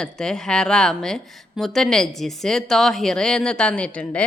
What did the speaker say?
ഹറാമ്, മുത്തനജിസ്, തോഹിർ എന്ന് തന്നിട്ടുണ്ട്.